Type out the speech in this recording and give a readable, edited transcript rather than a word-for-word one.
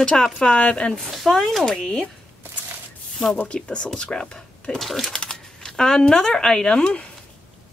The top five, and finally, well, we'll keep this little scrap paper. Another item.